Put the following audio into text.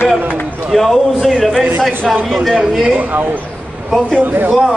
Qui a osé, le 25 janvier dernier, porter au pouvoir.